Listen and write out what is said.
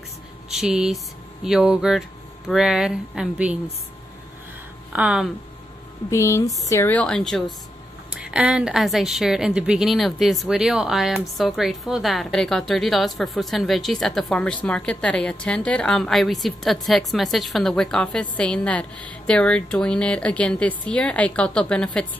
Cheese, yogurt, bread, and beans. Beans, cereal, and juice. And as I shared in the beginning of this video, I am so grateful that I got $30 for fruits and veggies at the farmer's market that I attended. I received a text message from the WIC office saying that they were doing it again this year. I got the benefits.